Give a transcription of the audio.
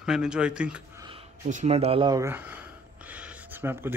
मैंने जो I think उसमें डाला होगा, उसमें आपको।